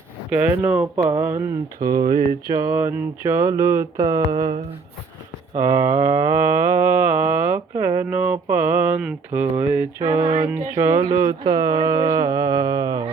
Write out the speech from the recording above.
কেন পান্থ এ চঞ্চলতা, কেন পান্থ এ চঞ্চলতা।